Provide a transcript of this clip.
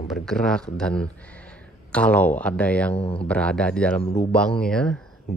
Bergerak, dan kalau ada yang berada di dalam lubangnya.